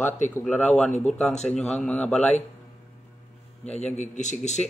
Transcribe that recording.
Buhati kog larawan ibutang sa inyong mga balay. Nya iyang gigisi-gisi.